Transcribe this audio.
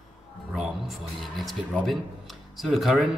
ROM for the Nextbit Robin. So the current